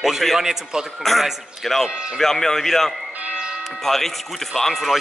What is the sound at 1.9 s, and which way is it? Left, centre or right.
Speech, centre.